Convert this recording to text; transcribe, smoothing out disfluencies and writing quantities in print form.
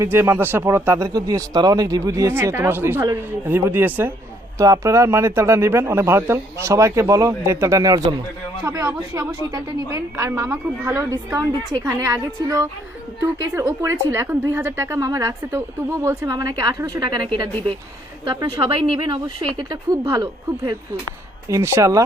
যে মাদ্রাসা পড়ো তাদেরকেও দিয়েছো, তারা অনেক রিভিউ দিয়েছে, তোমার হ্যাঁ, তারাও খুব ভালো review। Review দিয়েছে। তো আপনারা মানে তেলটা নেবেন, অনেক ভালো তেল। সবাইকে বলো যে তেলটা নেওয়ার জন্য। সবাই অবশ্যই অবশ্যই তেলটা নেবেন। আর মামা খুব ভালো ডিসকাউন্ট দিচ্ছে এখানে। আগে ছিল 2 কেসের ওপরে ছিল, এখন 2000 টাকা মামা রাখছে, তো তবুও বলছে মামা নাকি 1800 টাকা নাকি এটা দিবে। তো আপনারা সবাই নেবেন অবশ্যই, এই তেলটা খুব ভালো, খুব হেল্পফুল। ইনশাআল্লাহ।